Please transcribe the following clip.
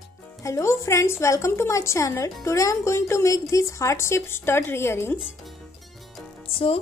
Hello friends, welcome to my channel. Today I am going to make these heart-shaped stud earrings. So